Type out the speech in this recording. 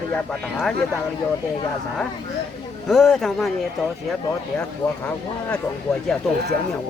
ยาปะตาเยตาโยเตยาสา เออทำมาเนี่ยต่อเสียต่อเสียขัวขาว่าตรงขัวเจ้าตรงเสียงเมียว。